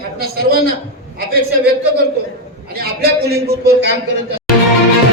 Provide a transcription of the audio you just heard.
आपल्या सर्वांना अपेक्षा व्यक्त करतो आणि आपल्या पोलिंग बूथवर काम करत.